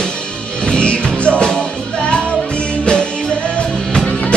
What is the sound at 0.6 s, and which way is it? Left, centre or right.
Music, left.